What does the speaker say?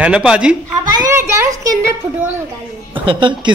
है ना पाजी? हाँ पाजी, मैं जरा उसके अंदर फुटबॉल निकालूं।